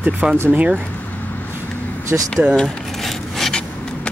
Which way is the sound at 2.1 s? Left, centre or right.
Right.